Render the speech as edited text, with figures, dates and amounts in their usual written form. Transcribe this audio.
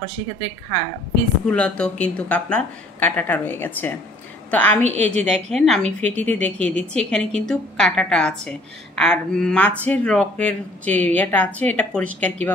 সেক্ষেত্রে পিসগুলো তো কিন্তু আপনার কাটাটা রয়ে গেছে। তো আমি এই যে দেখেন, আমি ফেটিতে দেখিয়ে দিচ্ছি, এখানে কিন্তু কাটাটা আছে। আর মাছের রকের যে ইয়েটা আছে এটা পরিষ্কার কীভাবে।